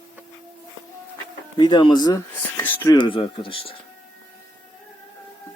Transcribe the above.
Vidamızı sıkıştırıyoruz arkadaşlar.